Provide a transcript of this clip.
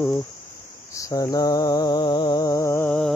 सना।